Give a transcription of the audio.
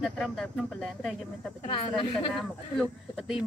តែត្រឹមតែភ្នំគូលែនទេយើងមានតែបន្ទាយស្រីទៅណាមកភ្លុះបន្ទាយ។